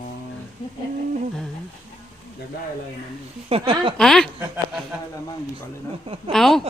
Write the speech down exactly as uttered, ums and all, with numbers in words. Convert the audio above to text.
อยากได้อะไรมานี่ อะ อยากได้อะไรมั่งก่อนเลยนะ เอา